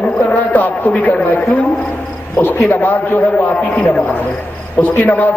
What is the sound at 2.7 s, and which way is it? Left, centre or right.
Speech, left.